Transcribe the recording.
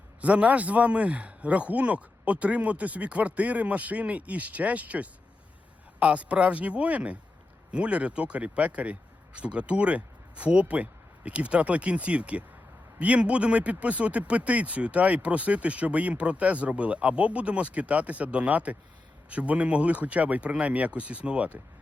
За наш з вами рахунок отримати собі квартири, машини і ще щось. А справжні воїни — муляри, токарі, пекарі, штукатури, ФОПи, які втратили кінцівки. Їм будемо підписувати петицію і просити, щоб їм протез зробили, або будемо скитатися, донати, щоб вони могли хоча б і принаймні якось існувати.